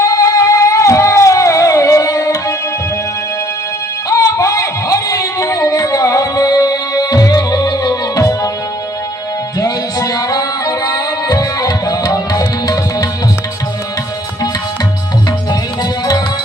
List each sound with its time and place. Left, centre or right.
0.0 s a sound: left
4.1 s music: left
9.6 s music: left
15.8 s music: left